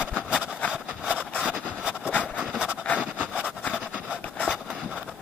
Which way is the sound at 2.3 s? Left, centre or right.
Centre.